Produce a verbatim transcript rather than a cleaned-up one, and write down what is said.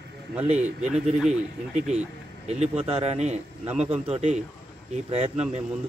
మళ్ళీ వెనుదిరిగి ఇంటికి వెళ్ళిపోతారని నమ్మకంతో ఈ ప్రయత్నం మేము ముందు.